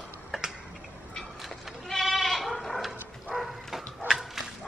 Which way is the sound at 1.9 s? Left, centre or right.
Centre.